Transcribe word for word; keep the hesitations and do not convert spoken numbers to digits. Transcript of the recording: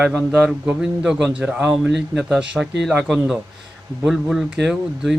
গাইবান্ধার গোবিন্দগঞ্জের আওয়ামী লীগ নেতা শাকিল আকন্দ বুলবুলকেও দুই।